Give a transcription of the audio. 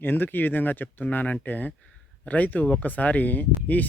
ఎందుకు ఈ విధంగా చెప్తున్నానంటే, రైతు ఒక్కసారి ఈ